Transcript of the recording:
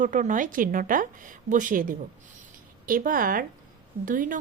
ছোট নয় চিহ্নটা বসিয়ে দেব। এবার 2 নং।